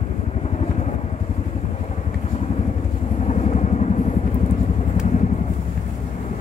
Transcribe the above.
(no speech)